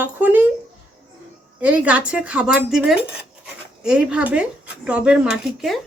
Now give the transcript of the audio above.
যখনই এই গাছে খাবার দিবেন, এইভাবে টবের মাটিকে।